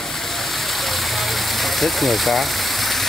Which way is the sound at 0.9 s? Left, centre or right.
Centre.